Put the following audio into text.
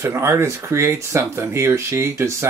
If an artist creates something, he or she should sign.